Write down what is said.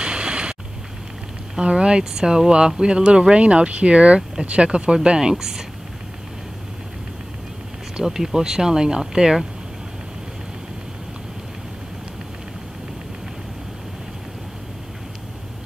All right, so we had a little rain out here at Shackleford Banks. Still people shelling out there.